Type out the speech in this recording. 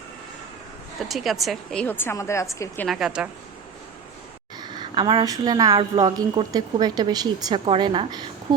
তো ঠিক আছে, এই হচ্ছে আমাদের আজকের কেনাকাটা। আমার আসলে না আর ভ্লগিং করতে খুব একটা বেশি ইচ্ছা করে না। খুব।